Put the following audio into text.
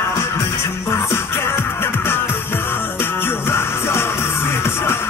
널 처음 본 순간 난 바로 너. You rock the switch up.